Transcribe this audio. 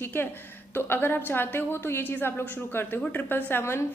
ठीक है, तो अगर आप चाहते हो तो ये चीज आप लोग शुरू करते हो। 777।